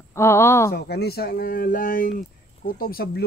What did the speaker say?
Oo. So kani sa nga line kutob sa blue.